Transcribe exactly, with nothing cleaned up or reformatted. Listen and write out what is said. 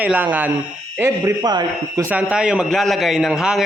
Kailangan every part kung saan tayo maglalagay ng hanger.